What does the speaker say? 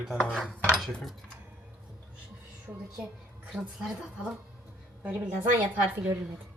Bir tane var şefim. Şuradaki kırıntıları da atalım. Böyle bir lazanya tarifi görülmedi.